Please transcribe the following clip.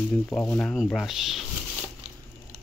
Din po ako ng brush.